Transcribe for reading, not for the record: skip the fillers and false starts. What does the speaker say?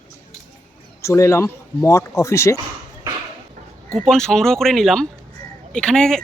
চলে এলাম মঠ অফিসে, কুপন সংগ্রহ করে নিলাম। এখানে।